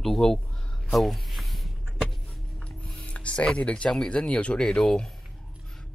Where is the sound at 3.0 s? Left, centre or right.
Left.